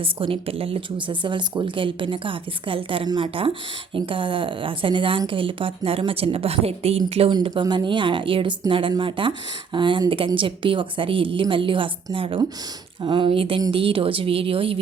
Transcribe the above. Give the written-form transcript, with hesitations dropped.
చేసుకొని పిల్లల్ని చూసేసి వాళ్ళు స్కూల్కి వెళ్ళిపోయినాక ఆఫీస్కి వెళ్తారనమాట. ఇంకా సన్నిధానానికి వెళ్ళిపోతున్నారు. మా చిన్న బాబు అయితే ఇంట్లో ఉండిపోమని ఏడుస్తున్నాడు అనమాట. అందుకని చెప్పి ఒకసారి వెళ్ళి మళ్ళీ వస్తున్నాడు. ఇదండి ఈరోజు వీడియో. ఈ.